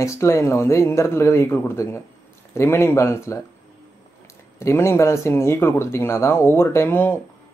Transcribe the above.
Next லைனில் வந்து இந்த இடத்துல இருக்கிறத ஈக்குவல் கொடுத்துக்குங்க. ரிமைனிங் பேலன்ஸில் ரிமைனிங் பேலன்ஸ் நீங்கள் ஈக்குவல் கொடுத்துட்டிங்கன்னா தான் ஒவ்வொரு டைமும்.